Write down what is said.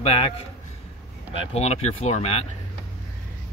Back by pulling up your floor mat.